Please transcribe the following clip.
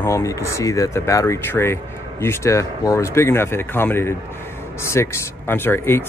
Home, you can see that the battery tray used to, where it was big enough, it accommodated 8